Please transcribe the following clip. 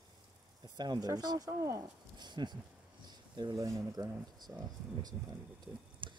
I found those. They were laying on the ground, so I made some kind of it too.